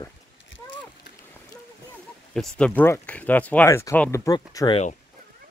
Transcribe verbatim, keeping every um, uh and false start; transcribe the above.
It's the brook. That's why it's called the Brook Trail.